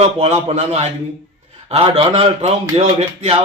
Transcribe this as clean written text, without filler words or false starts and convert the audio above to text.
પોળાપણાનો આદમી. આ Donald Trump જેવો વ્યક્તિ.